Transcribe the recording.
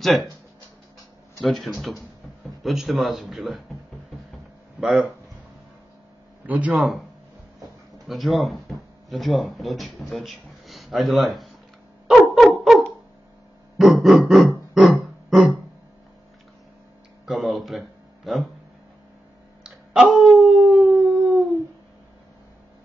Ce! Dođi, Krile, tu. Dođi te mazim, Krile. Bajo. Dođi vamo. Dođi vamo. Dođi vamo, dođi, dođi. Ajde, laj. Kao malo pre, ja? Au!